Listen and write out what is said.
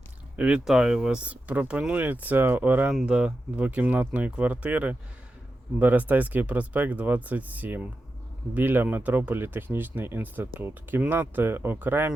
Вітаю вас! Пропонується оренда двокімнатної квартири, Берестейський проспект 27, біля метро Політехнічний інститут. Кімнати окремі.